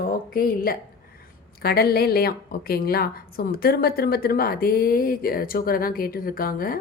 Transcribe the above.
ஸ்டாக்கே இல்லை, கடல்லே இல்லையாம். ஓகேங்களா? ஸோ திரும்ப திரும்ப திரும்ப அதே சோக்கரை தான் கேட்டுருக்காங்க.